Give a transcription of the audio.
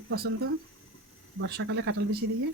পছন্দ বর্ষাকালে কাঁঠাল বিচি দিয়ে।